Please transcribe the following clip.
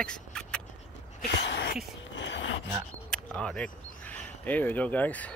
Nah. Oh, there we go, guys.